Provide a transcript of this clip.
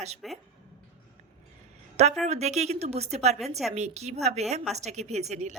আসবে। তো আপনারা দেখেই কিন্তু বুঝতে পারবেন যে আমি কিভাবে মাছটাকে ভেজে নিলাম।